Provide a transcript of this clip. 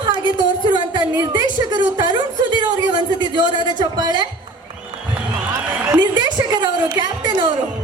ಹಾಗೆ ತೋರಿಸಿರುವಂತ ನಿರ್ದೇಶಕರು ತರುಣ್ ಸುಧೀರ್ ಅವರಿಗೆ ಒಂದ್ಸತಿ ಜೋರಾದ ಚಪ್ಪಾಳೆ. ನಿರ್ದೇಶಕರವರು, ಕ್ಯಾಪ್ಟನ್ ಅವರು.